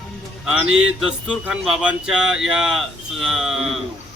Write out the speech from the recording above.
आणि दस्तूर खान बाबांच्या या.